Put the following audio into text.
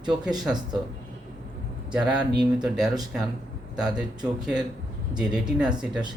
চোখের স্বাস্থ্য, যারা নিয়মিত ঢেঁড়স খান তাদের চোখের যে রেটিনা সেটা।